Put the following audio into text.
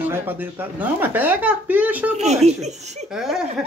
Vai pra dentro. Não, mas pega a bicha, macho. É.